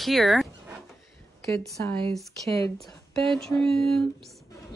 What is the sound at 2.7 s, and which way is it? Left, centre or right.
A woman's voice, centre.